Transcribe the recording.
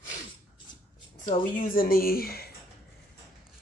So we're using the